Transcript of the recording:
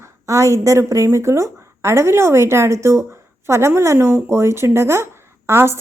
ఆ ఇద్దరు ప్రేమికులు అడవిలో వేటాడుతూ ఫలములను కోయుచుండగా ఆ.